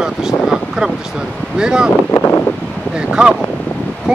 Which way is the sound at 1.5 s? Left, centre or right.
Centre.